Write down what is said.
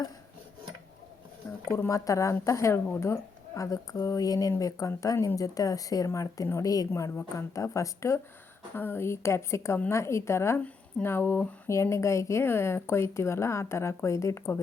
ಕುರ್ಮಾ ಥರ ಅಂತ ಹೇಳ್ಬೋದು. ಅದಕ್ಕೆ ಏನೇನು ಬೇಕು ಅಂತ ನಿಮ್ಮ ಜೊತೆ ಶೇರ್ ಮಾಡ್ತೀನಿ ನೋಡಿ ಹೇಗೆ ಮಾಡ್ಬೇಕಂತ. ಫಸ್ಟು ಈ ಕ್ಯಾಪ್ಸಿಕಮ್ನ ಈ ಥರ ನಾವು ಎಣ್ಣೆಗಾಯಿಗೆ ಕೊಯ್ತೀವಲ್ಲ, ಆ ಥರ ಕೊಯ್ದು ಇಟ್ಕೋಬೇಕು.